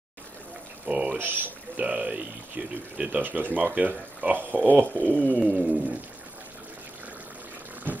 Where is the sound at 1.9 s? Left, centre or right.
Right.